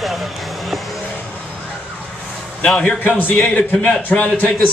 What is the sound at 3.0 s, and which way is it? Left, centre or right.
A man's voice, left.